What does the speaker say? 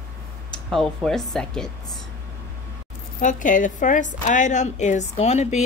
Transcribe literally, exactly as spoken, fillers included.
Hold for a second. Okay, the first item is going to be